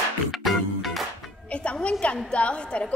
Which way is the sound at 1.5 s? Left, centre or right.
Left.